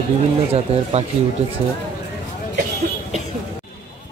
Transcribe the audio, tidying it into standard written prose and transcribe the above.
বিভিন্ন জাতের পাখি উঠেছে।